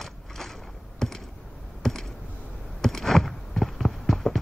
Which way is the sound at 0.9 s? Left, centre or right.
Centre.